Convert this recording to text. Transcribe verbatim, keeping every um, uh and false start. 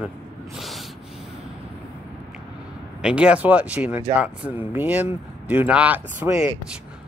And guess what, Sheena Johnson? Men do not switch.